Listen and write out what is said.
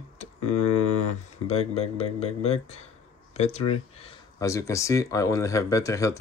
Back, back, back, back, back. Battery. As you can see, I only have battery health.